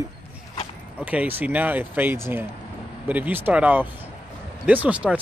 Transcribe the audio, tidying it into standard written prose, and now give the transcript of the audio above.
Okay, see now it fades in. But if you start off, this one starts.